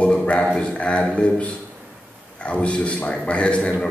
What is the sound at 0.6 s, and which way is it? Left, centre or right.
A man's voice, centre.